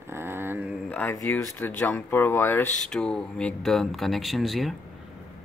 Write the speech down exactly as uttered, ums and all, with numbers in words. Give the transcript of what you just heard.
And I've used the jumper wires to make the connections here.